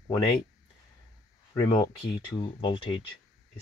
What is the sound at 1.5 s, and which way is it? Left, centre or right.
Speech, left.